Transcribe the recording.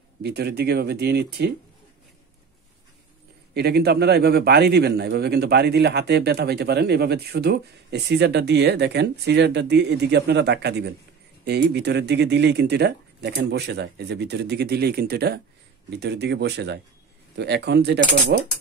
ভিতরের দিকে এভাবে দিয়ে নিচ্ছি। এটা কিন্তু আপনারা এভাবে বাড়ি দিবেন না, এভাবে কিন্তু বাড়ি দিলে হাতে ব্যথা পাইতে পারেন। এভাবে শুধু এই সিজারটা দিয়ে দেখেন, সিজারটা দিয়ে এদিকে আপনারা ধাক্কা দিবেন, এই ভিতরের দিকে দিলেই কিন্তু এটা দেখেন বসে যায়। এই যে ভিতরের দিকে দিলেই কিন্তু এটা ভিতরের দিকে বসে যায়। তো এখন যেটা করব,